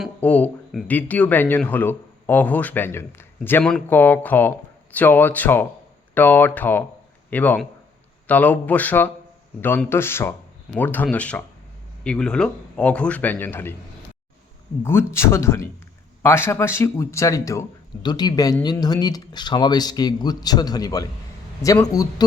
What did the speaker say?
ও দ্বিতীয় ব্যঞ্জন হলো অঘোষ ব্যঞ্জন, যেমন ক, খ, চ, ছ, ট, ঠ এবং তালব্যশ, দন্তস্ব, মূর্ধন্যস্ব, এগুলো হলো অঘোষ ব্যঞ্জনধ্বনি। গুচ্ছধ্বনি, পাশাপাশি উচ্চারিত দুটি ব্যঞ্জনধ্বনির সমাবেশকে গুচ্ছধ্বনি বলে। যেমন উত্তর।